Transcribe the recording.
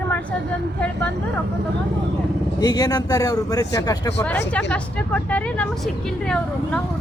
ಮಾಡ್ಸೋದು ಅಂತ ಹೇಳಿ ಬಂದು ರೊಕ್ಕ ತಗೊಂಡು ಹೋಗ್ಯಾರ. ಈಗ ಏನಂತಾರೆ ಅವ್ರು? ಬರೀ ಚೆಕ್ ಅಷ್ಟೇ ಕೊಟ್ಟ? ಬರೀ ಚೆಕ್ ಅಷ್ಟೇ ಕೊಟ್ಟಾರಿ, ನಮಗ್ ಸಿಕ್ಕಿಲ್ರಿ ಅವರು. ನಾವು.